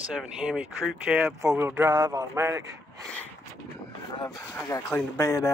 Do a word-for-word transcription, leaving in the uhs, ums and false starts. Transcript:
Seven Hemi crew cab, four-wheel drive, automatic. I've, I got to clean the bed out.